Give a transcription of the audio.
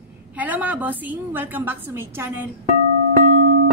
Hello mga bossing! Welcome back to my channel.